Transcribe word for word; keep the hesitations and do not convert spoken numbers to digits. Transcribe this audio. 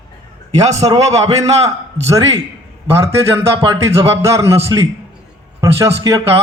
या सर्व बाबींना जरी भारतीय जनता पार्टी जबाबदार नसली, प्रशासकीय काळा.